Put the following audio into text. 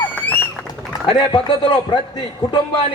అనే పద్ధతిలో ప్రతి కుటుంబానికి.